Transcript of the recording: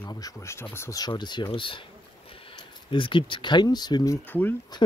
Aber ist wurscht, aber so schaut es hier aus. Es gibt keinen Swimmingpool.